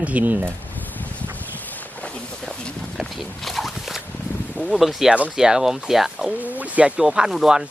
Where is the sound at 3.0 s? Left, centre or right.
Centre.